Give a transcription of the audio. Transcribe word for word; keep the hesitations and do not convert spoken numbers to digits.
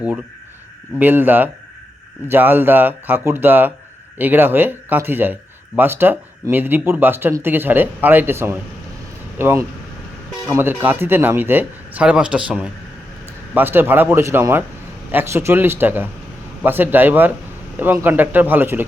পুর, বেলদা, জালদা, খাকুড়দা, এগরা হয়ে কাঁথি যায়। বাসটা মেদিনীপুর বাস স্ট্যান্ড থেকে ছাড়ে আড়াইটের সময় এবং আমাদের কাঁথিতে নামিয়ে দেয় সাড়ে পাঁচটার সময়। বাসটায় ভাড়া পড়েছিল আমার একশো চল্লিশ টাকা। বাসের ড্রাইভার এবং কন্ডাক্টর ভালো ছিল।